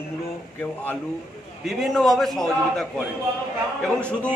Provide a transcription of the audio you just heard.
কুমড়ো, কেউ আলু, বিভিন্নভাবে সহযোগিতা করে। এবং শুধু